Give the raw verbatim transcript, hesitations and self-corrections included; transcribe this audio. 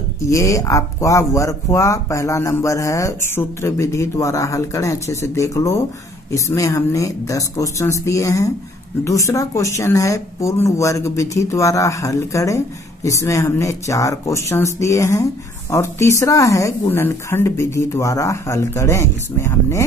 ये आपका वर्क हुआ। पहला नंबर है सूत्र विधि द्वारा हल करें, अच्छे से देख लो, इसमें हमने दस क्वेश्चंस दिए हैं। दूसरा क्वेश्चन है पूर्ण वर्ग विधि द्वारा हल करें, इसमें हमने चार क्वेश्चंस दिए हैं। और तीसरा है गुणनखंड विधि द्वारा हल करें, इसमें हमने।